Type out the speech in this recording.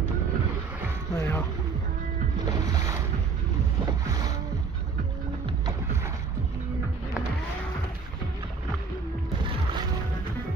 Naja.